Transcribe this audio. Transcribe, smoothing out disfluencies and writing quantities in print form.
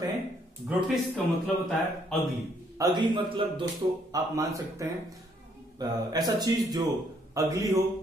Grotesque का मतलब होता है अगली। अगली मतलब दोस्तों आप मान सकते हैं ऐसा चीज जो अगली हो।